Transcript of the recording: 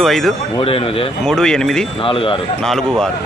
5 38 38 46 46.